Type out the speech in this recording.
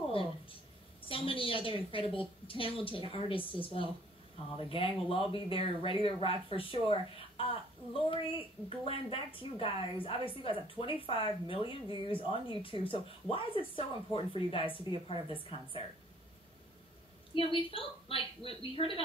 So many other incredible, talented artists as well. Oh, the gang will all be there, ready to rock for sure. Lori, Glenn, back to you guys. Obviously, you guys have 25 million views on YouTube. So why is it so important for you guys to be a part of this concert? Yeah, we felt like we heard about